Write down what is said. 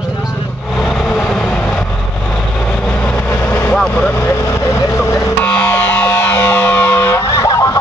Wow, pero eso.